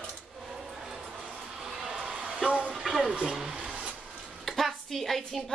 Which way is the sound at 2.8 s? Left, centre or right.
Centre.